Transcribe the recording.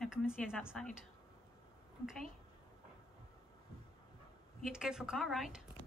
Now come and see us outside. Okay? You get to go for a car ride.